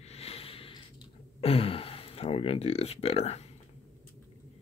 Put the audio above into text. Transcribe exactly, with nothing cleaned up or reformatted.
How are we gonna do this better?